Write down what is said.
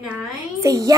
9. Say yes.